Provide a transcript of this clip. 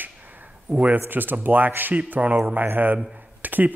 with just a black sheet thrown over my head to keep